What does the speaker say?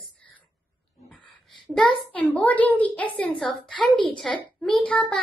Thus embodying the essence of Thandi Chhat, Meetha.